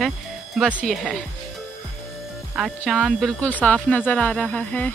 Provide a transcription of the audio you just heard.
है, बस ये है। आज चांद बिल्कुल साफ नज़र आ रहा है।